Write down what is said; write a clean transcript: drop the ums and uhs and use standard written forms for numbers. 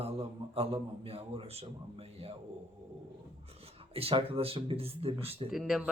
Alamam ya, uğraşamam ben ya. Oo. İş arkadaşım birisi demişti. Dünden.